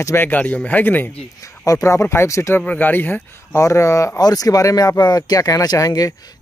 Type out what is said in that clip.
Hatchback गाड़ियों में, है कि नहीं? जी। और प्रॉपर 5 सीटर गाड़ी है। और इसके बारे में आप क्या कहना चाहेंगे?